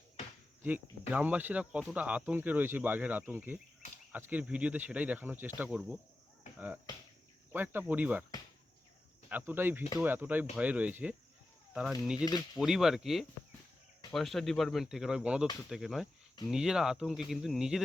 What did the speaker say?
যে গ্রামবাসীরা কতটা আতঙ্কে রয়েছে, বাঘের আতঙ্কে, আজকের ভিডিওতে সেটাই দেখানোর চেষ্টা করব। কয়েকটা পরিবার এতটাই ভীত, এতটাই ভয়ে রয়েছে, তারা নিজেদের পরিবারকে ফরেস্টার ডিপার্টমেন্ট থেকে নয়, বন দপ্তর থেকে নয়, নিজেরা আতঙ্কে কিন্তু নিজেদের।